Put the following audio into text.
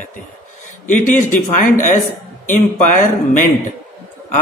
कहते हैं। It is defined as impairment.